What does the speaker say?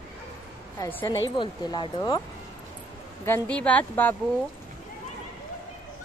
ऐसे नहीं बोलते लाडो, गंदी बात बाबू।